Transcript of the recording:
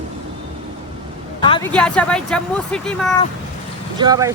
આવી ગયા છે ભાઈ જમ્મુ સિટીમાં. જો ભાઈ.